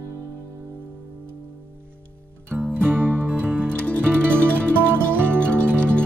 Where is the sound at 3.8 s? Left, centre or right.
Left.